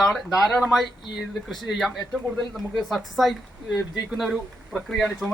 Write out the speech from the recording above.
ധാരാളമായി ഇത് കൃഷി ചെയ്യാം. ഏറ്റവും കൂടുതൽ നമുക്ക് സക്സസ് ആയി വിജയിക്കുന്ന ഒരു പ്രക്രിയയാണ്.